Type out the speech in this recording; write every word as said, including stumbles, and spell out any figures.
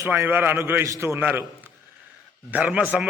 స్వామి వారు అనుగ్రహిస్తూ ఉన్నారు. ధర్మ సం.